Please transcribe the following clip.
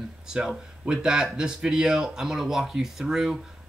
So with that, this video, I'm going to walk you through.